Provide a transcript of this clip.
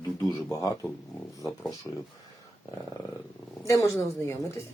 Дуже багато. Запрошую. Де можна ознайомитись?